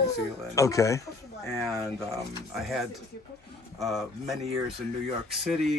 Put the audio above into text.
Zealand. Okay. And I had many years in New York City.